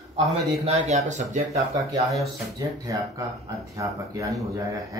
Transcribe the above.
अब हमें देखना है कि यहाँ पे सब्जेक्ट आपका क्या है, और सब्जेक्ट है आपका अध्यापक, यानी हो जाएगा।